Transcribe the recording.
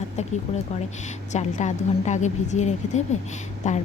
ভাতটা কী করে করে, চালটা আধ ঘন্টা আগে ভিজিয়ে রেখে দেবে। তার।